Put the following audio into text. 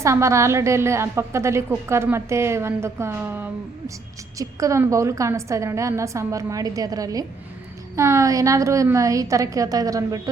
Sambar already ಅಲ್ಲಿ ಪಕ್ಕದಲ್ಲಿ cooker ಮತ್ತು ಒಂದು ಚಿಕ್ಕದೊಂದು ಬೌಲ್ ಕಾಣಿಸ್ತಾ ಇದೆ ನೋಡಿ. ಅನ್ನ ಸಾಂಬಾರು ಮಾಡಿದ್ದೆ ಅದರಲ್ಲಿ. ಏನಾದರೂ ಈ ಥರ ಕೇಳ್ತಾ ಇದ್ದಾರೆ ಅಂದ್ಬಿಟ್ಟು.